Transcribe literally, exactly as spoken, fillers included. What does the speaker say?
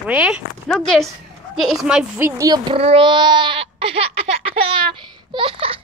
Eh, look this. This is my video, bro.